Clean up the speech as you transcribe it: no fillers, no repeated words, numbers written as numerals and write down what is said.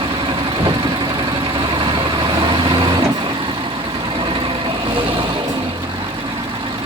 (no speech)